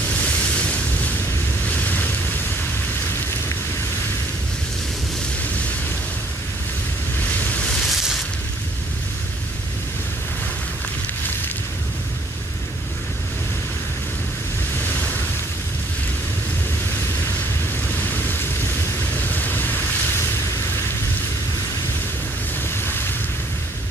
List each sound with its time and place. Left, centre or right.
0.1 s a sound: left
1.7 s waves: left
7.2 s ocean: left
7.6 s a sound: centre
14.8 s ocean: left
17.8 s vehicle: left
22.7 s ocean: left